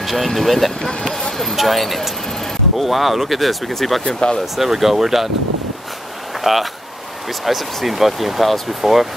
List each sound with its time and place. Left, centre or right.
0.0 s speech: centre
4.2 s speech: left
4.6 s speech: centre
6.4 s speech: centre